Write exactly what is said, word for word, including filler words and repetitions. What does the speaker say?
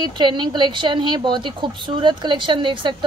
Trending collection है, बहुत ही खूबसूरत कलेक्शन देख सकते हो।